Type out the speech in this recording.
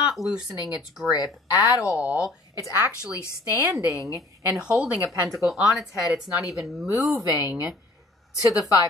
Not loosening its grip at all. It's actually standing and holding a pentacle on its head. It's not even moving to the Five.